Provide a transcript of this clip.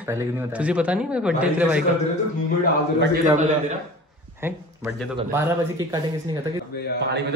पहले क्यों नहीं बताया? तुझे पता नहीं मैं बर्थडे तेरे भाई का। मुंह में डाल दे रहा है। बर्थडे तो कल है। 12 बजे केक काटेंगे, इसने कहा था कि पहाड़ी में।